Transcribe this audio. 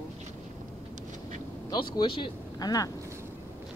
Don't squish it. I'm not.